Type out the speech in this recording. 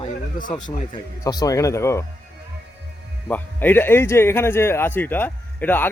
মাঝে মধ্যে সব সময় থাকি। সবসময় এখানে দেখো। বাহ, এইটা এই যে এখানে যে আছে এটা এটা আগে।